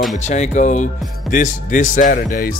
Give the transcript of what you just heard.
Lomachenko this Saturday.